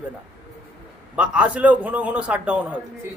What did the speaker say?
না, বা আসলেও ঘন ঘন শাটডাউন হবে।